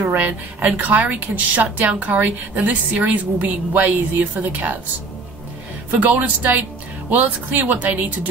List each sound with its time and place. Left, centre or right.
0.1 s a woman's voice: right
5.9 s a woman's voice: right